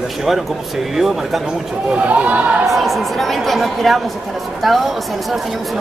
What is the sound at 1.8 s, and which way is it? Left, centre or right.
Speech, centre.